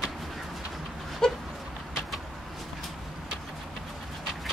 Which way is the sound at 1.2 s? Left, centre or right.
Centre.